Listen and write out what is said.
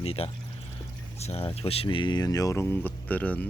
자, 보시면 요런 것들은.